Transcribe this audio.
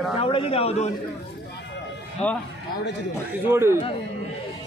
आवडायची द्यावं दोन. जोड.